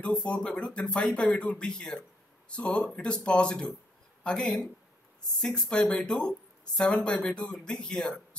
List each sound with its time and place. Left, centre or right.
0.0 s speech: centre